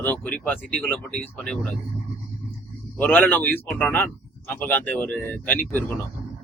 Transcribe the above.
அதுவும் குறிப்பாக சிட்டிக்குள்ளே மட்டும் யூஸ் பண்ணவே கூடாது. ஒரு வேளை நம்ம யூஸ் பண்ணுறோன்னா நம்மளுக்கு அந்த ஒரு கணிப்பு இருக்கணும்.